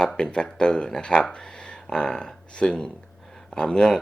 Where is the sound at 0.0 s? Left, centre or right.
Centre.